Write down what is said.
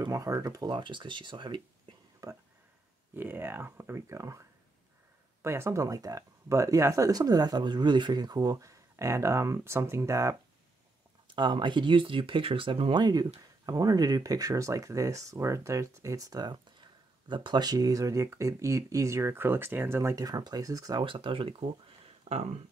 Bit more harder to pull off just because she's so heavy. But yeah, there we go. But yeah, something like that. But yeah, I thought it's something that I thought was really freaking cool, and something that I could use to do pictures. I've wanted to do pictures like this where it's the plushies or the easier acrylic stands in like different places, because I always thought that was really cool.